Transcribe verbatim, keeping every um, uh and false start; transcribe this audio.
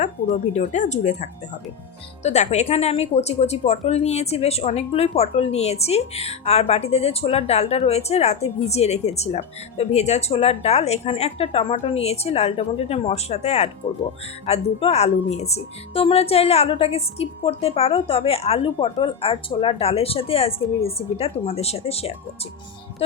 পুরো ভিডিওটা জুড়ে থাকতে হবে। তো দেখো, এখানে আমি কচি কচি পটল নিয়েছি, বেশ অনেকগুলোই পটল নিয়েছি। আর বাটিতে যে ছোলার ডালটা রয়েছে রাতে ভিজিয়ে রেখেছিলাম, তো ভেজা ছোলার ডাল। এখানে একটা টমেটো নিয়েছি, লাল টমেটোটা মশলাতে অ্যাড করব। আর দুটো আলু নিয়েছি। তোমরা চাইলে আলুটাকে স্কিপ করতে পারো, তবে আলু পটল আর ছোলার ডালের সাথে আজকে আমি রেসিপিটা তোমাদের সাথে শেয়ার করছি। তো।